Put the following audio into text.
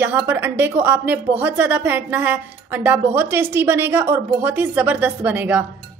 यहाँ पर अंडे को आपने बहुत ज़्यादा फेंटना है, अंडा बहुत टेस्टी बनेगा और बहुत ही ज़बरदस्त बनेगा।